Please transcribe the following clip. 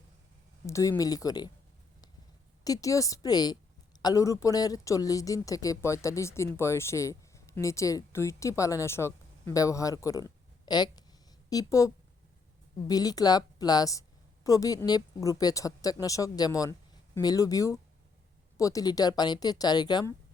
2 মিলি করে। তৃতীয় স্প্রে আলু রোপণের 40 দিন থেকে 45 দিন বয়সে নিচের দুইটি বালাইনাশক ব্যবহার করুন। 1. ইপোবিলিক্লাব প্লাস প্রোবিনেপ গ্রুপের ছত্রাকনাশক যেমন মেলুবিউ প্রতি লিটার পানিতে 4 গ্রাম।